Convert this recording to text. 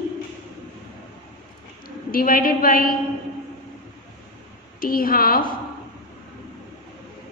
Divided by T half.